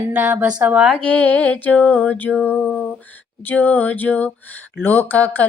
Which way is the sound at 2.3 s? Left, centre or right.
Right.